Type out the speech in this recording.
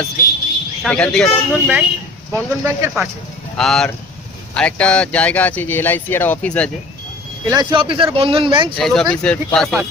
আসবে এখান থেকে। বন্ধন ব্যাংক, বন্ধন ব্যাংকের পাশে। আর আরেকটা জায়গা আছে যে এলআইসি একটা অফিস আছে, এলআইসি অফিসের বন্ধন ব্যাংক এলআইসি অফিসের পাশে।